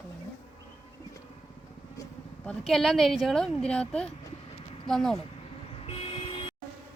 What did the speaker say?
പതുക്കെ എല്ലാ തേനീച്ചകളും ഇതിനകത്ത് വന്നോളും.